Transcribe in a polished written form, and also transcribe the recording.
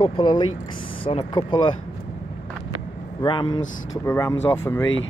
Couple of leaks on a couple of rams, took the rams off and